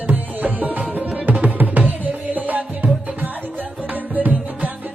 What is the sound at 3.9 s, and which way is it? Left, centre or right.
Music, right.